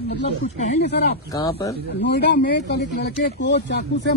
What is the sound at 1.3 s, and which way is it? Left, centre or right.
Speech, centre.